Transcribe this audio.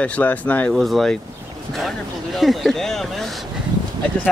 Last night was like wonderful, dude. I was like, damn, man. I just